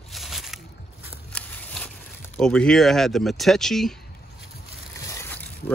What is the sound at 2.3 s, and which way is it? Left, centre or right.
Speech, centre.